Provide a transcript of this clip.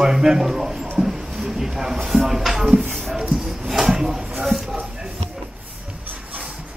I remember rightly, that you have like 4 details.